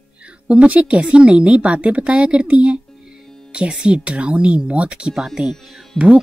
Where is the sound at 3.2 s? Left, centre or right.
Centre.